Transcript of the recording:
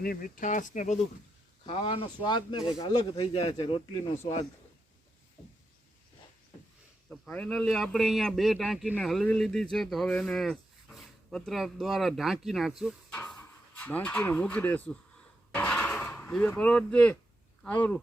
એની મીઠાશ ને બધું ખાવાનો સ્વાદ ને એક અલગ થઈ જાય છે રોટલીનો સ્વાદ. તો ફાઇનલી આપણે અહીંયા બે ટાંકીને હલવી લીધી છે. તો હવે એને પતરા દ્વારા ઢાંકી નાખશું, ઢાંકીને મૂકી દઈશું. દિવ્ય પરોટજે આવરું.